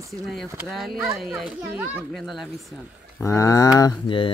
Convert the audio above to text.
Sydney, Australia, y aquí cumpliendo la misión. Ah, ya.